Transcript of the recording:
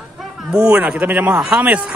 Bueno, aquí también llamamos a James.